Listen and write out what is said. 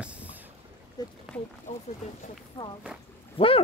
The Pope also gets a frog. Where?